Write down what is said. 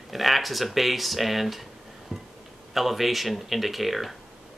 And acts as a base and elevation indicator.